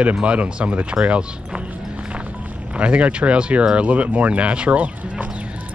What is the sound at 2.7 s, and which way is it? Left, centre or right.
Speech, right.